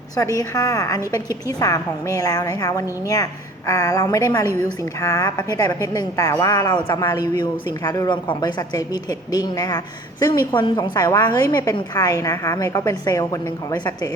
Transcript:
สวัสดีค่ะ อันนี้เป็นคลิปที่ 3 ของเมย์แล้วนะคะ วันนี้เนี่ย เราไม่ได้มารีวิวสินค้าประเภทใดประเภทหนึ่ง แต่ว่าเราจะมารีวิวสินค้าโดยรวมของบริษัท JB Trading นะคะ ซึ่งมีคนสงสัยว่าเฮ้ยเมย์เป็นใครนะคะ เมย์ก็เป็นเซลล์คนหนึ่งของบริษัท